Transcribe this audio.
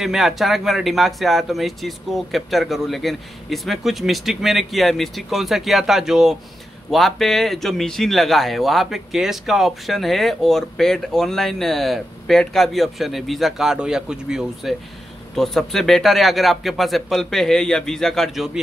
मैं अचानक मेरे दिमाग से आया तो मैं इस चीज़ को कैप्चर करूँ, लेकिन इसमें कुछ मिस्टेक मैंने किया है। मिस्टेक कौन सा किया था, जो वहाँ पे जो मशीन लगा है वहाँ पे कैश का ऑप्शन है और paid online paid का भी ऑप्शन है, वीज़ा कार्ड हो या कुछ भी हो उससे। तो सबसे बेटर है अगर आपके पास एप्पल पे है या वीज़ा कार्ड जो भी।